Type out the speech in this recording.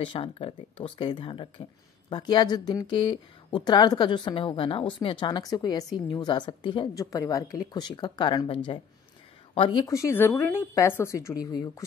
परेशान कर दे, तो उसके लिए ध्यान रखें। बाकी आज दिन के उत्तरार्ध का जो समय होगा ना, उसमें अचानक से कोई ऐसी न्यूज़ आ सकती है जो परिवार के लिए खुशी का कारण बन जाए। और ये खुशी ज़रूरी नहीं पैसों से जुड़ी हुई हो।